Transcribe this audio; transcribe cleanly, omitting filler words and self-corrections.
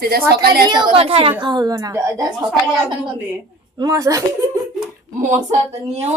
সকালে আসার কথা ছিল। কথা রাখা হলো না। যা সকালে আসার কথা। মশা। মশা তো নিয়েও।